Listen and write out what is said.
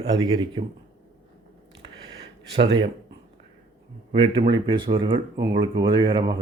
அதிகரிக்கும். சதயம். வேற்றுமொழி பேசுபவர்கள் உங்களுக்கு உதவிகரமாக.